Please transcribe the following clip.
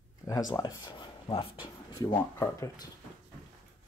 It has life left if you want carpet.